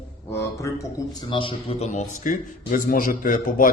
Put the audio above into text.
При покупці нашої плитоноски ви зможете побачити.